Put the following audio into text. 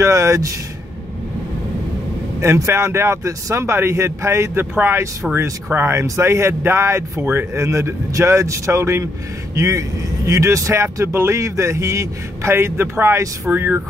Judge and found out that somebody had paid the price for his crimes. They had died for it. And the judge told him, you just have to believe that he paid the price for your